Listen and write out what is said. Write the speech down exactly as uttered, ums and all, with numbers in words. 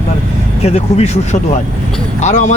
আপনার খেতে খুবই সুস্বাদু হয়। আরও আমার।